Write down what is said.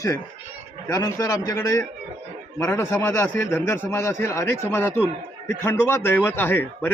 त्यानंतर आमच्याकडे मराठा समाज असेल, धनगर समाज असेल, अनेक समाजातून हे खंडोबा दैवत आहे. बरेच.